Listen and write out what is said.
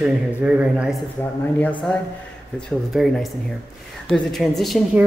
In here is very, very nice. It's about 90 outside, but it feels very nice in here. There's a transition here.